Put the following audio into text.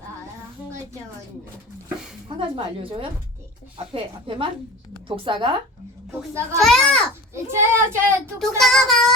한 글자만요. 한 가지만 알려줘요? 앞에만 독사가 독사가 저요. 저요. 독사가.